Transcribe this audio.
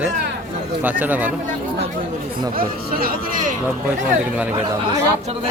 বাচ্চাটা ভালো। 90 পর্যন্ত কিন্তু মালিক ভাই দাম দিয়েছে।